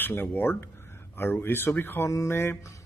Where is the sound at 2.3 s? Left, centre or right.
Left.